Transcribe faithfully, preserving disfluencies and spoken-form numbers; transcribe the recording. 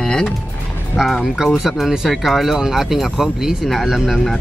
And um, kausap na ni Sir Carlo ang ating accomplice. Inaalam lang natin.